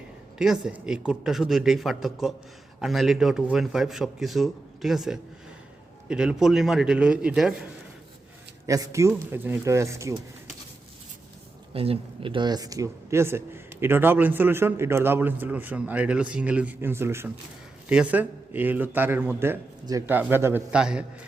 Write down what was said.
ঠিক আছে? এই কোডটা শুধু এটাই পার্থক্য, আর নাহলে এটাও 2.5 সব কিছু, ঠিক আছে? এটা হলো পলিমার, এটা হলো এটার এসকিউ, এই জন্য এটাও এসকিউ, এই যে এটাও এসকিউ, ঠিক আছে? এটা ডাবল ইনসুলেশন, এটাও ডাবল ইনসুলেশন, আর এটা হলো সিঙ্গেল ইনসুলেশন, ঠিক আছে? এই হলো তারের মধ্যে যে একটা ভেদাভেদ তাহে।